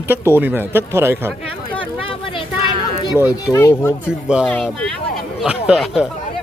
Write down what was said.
จักโตนี่แม่จักเท่าไหร่ครับ ถามก่อนว่าบ่ได้ทายลง 100 โต60 บาท